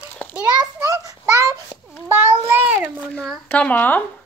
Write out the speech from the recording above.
Biraz da ben bağlarım onu. Tamam.